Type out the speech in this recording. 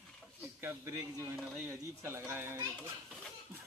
इसका ब्रेक जो है ना भाई अजीब सा लग रहा है मेरे को।